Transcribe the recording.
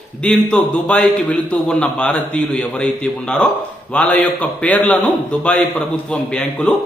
దీంతో దుబాయ్కి వెళుతూ ఉన్న భారతీయులు ఎవరైతే ఉన్నారో వాళ్ళ యొక్క పేర్లను దుబాయ్ ప్రభుత్వం బ్యాంకులు